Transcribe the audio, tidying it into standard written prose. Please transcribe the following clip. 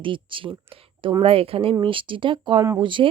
দিচ্ছি। তোমরা এখানে মিষ্টিটা কম বুঝে।